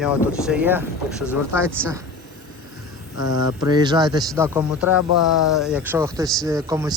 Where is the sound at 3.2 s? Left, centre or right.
Left.